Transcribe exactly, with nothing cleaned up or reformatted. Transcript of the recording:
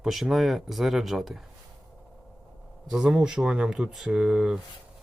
Починає заряджати. За замовчуванням тут е,